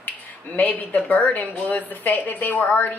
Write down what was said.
Maybe the burden was the fact that they were already